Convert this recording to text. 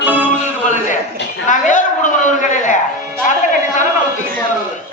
நான் வேறு கொடுக்குறவர் கிடையாது. சட்டை கட்டி தலைமை தூக்கி போறவர்.